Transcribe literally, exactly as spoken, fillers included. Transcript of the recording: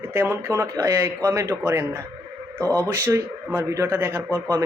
তেমন কোনো কমেন্টও করেন না। তো অবশ্যই আমার ভিডিওটা দেখার পর কমেন্ট।